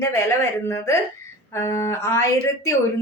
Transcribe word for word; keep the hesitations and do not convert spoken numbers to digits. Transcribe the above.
വില വരുന്നത് ആയിരത്തി ഒരു.